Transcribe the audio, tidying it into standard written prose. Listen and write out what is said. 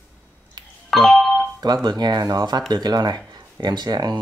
Rồi, các bác vừa nghe nó phát từ cái loa này thì em sẽ.